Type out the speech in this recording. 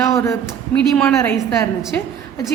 ஒரு மீடியமான ரைஸ் தான் இருந்துச்சு.